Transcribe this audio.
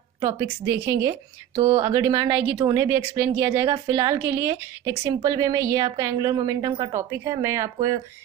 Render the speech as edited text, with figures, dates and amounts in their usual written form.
Topics देखेंगे, तो अगर डिमांड आएगी तो उन्हें भी एक्सप्लेन किया जाएगा। फिलहाल के लिए एक सिंपल वे में ये आपका एंगुलर मोमेंटम का टॉपिक है। मैं आपको